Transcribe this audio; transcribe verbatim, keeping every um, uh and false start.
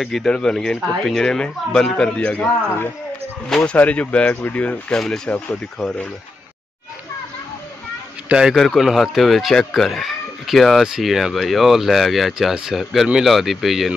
गिदड़ बन गए, इनको पिंजरे में बंद कर दिया गया, ठीक है। बहुत सारे जो बैक वीडियो कैमरे से आपको दिखा रहा हूँ मैं। टाइगर को नहाते हुए चेक करें, क्या सीन है भाई। और लै गया चस, गर्मी लगदी पई।